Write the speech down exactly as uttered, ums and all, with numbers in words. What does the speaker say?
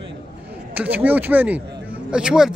ثلاثمية وثمانين. اش والد؟